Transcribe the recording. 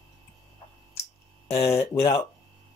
Without.